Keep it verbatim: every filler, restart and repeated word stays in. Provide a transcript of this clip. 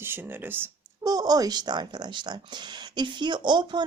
Düşünürüz. Bu o işte arkadaşlar. If you open